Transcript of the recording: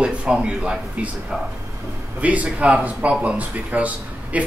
It from you like a Visa card. A Visa card has problems because if